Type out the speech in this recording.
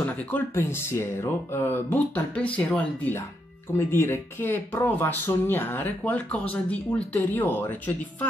Che col pensiero butta il pensiero al di là, come dire, che prova a sognare qualcosa di ulteriore, cioè di fare.